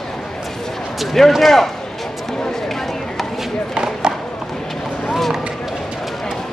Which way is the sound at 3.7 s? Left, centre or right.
Right.